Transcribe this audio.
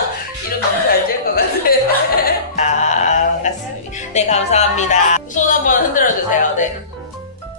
이름 너무 잘 지을 것 같아. 아, 반갑습니다. 네, 감사합니다. 손 한번 흔들어 주세요. 네.